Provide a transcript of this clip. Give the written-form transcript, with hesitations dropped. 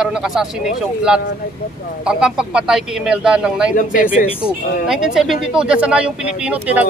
Ng assassination plot. Tangkang pagpatay kay Imelda ng 1972. 1972, dyan sa Nayong Pilipino,